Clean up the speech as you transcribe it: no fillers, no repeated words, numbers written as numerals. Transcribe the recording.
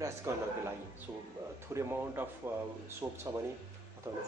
Fresh गर्नको लागि। सो थोरै amount of soap छ भने अथवा।